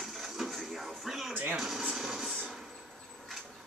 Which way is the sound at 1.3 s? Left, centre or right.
Right.